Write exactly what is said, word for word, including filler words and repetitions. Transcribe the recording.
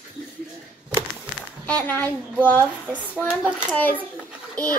And I love this one because it